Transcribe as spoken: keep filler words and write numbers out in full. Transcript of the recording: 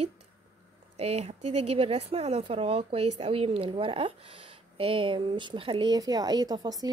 آه هبتدي أجيب الرسمة، أنا مفرغاها كويس قوي من الورقة، آه مش مخليه فيها اي تفاصيل.